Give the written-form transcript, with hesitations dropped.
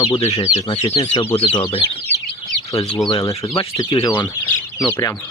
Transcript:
Буде жити, значить, з ним все буде добре. Щось зловили, щось. Бачите, ті вже вон, ну прям.